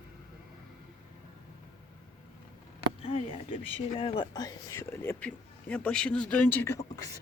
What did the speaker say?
Her yerde bir şeyler var. Ay şöyle yapayım. Yine başınız dönecek ama.